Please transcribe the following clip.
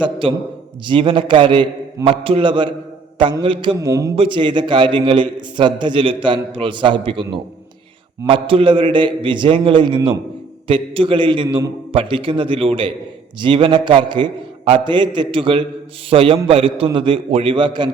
തത്വം ജീവനക്കാരെ മറ്റുള്ളവർ തങ്ങൾക്ക് മുമ്പ് ചെയ്ത കാര്യങ്ങളിൽ ശ്രദ്ധ ചെലുത്താൻ പ്രോത്സാഹിപ്പിക്കുന്നു. മറ്റുള്ളവരുടെ വിജയങ്ങളിൽ നിന്നും തെറ്റുകളിൽ നിന്നും പഠിക്കുന്നതിലൂടെ ജീവനക്കാർക്ക് അതേ തെറ്റുകൾ സ്വയം വരുത്തുന്നത് ഒഴിവാക്കാൻ.